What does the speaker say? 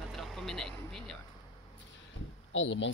På min egen bil, i hvert fall. Allemanns.